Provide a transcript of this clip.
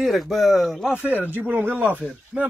Direct l'affaire نجيبوا لهم غير l'affaire.